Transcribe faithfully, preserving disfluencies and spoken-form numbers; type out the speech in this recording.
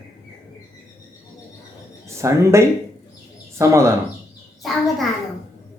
சண்டை, சமாதானம். சமாதானம்.